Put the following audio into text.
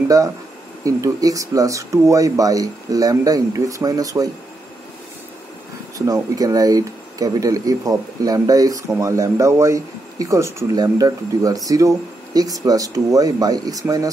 Lambda into x plus 2y by lambda into x minus y. So now we can write capital F of lambda x comma lambda y equals to lambda to the power 0 x plus 2y by x minus.